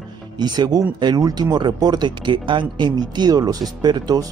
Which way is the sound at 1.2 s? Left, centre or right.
Right.